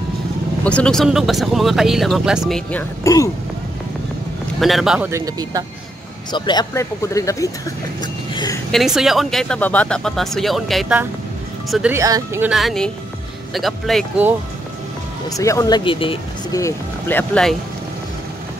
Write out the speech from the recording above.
Magsundog-sundog basta ako mga kaila, mga classmate nga. Manarbaho diri dapita. So apply-apply po ko diri dapita. Kaning suyaon kay ta, babata pa ta, suyaon kay ta. So diri ah, ingon na ani, nag-apply ko. Suyaon lagi di. Sige, apply apply.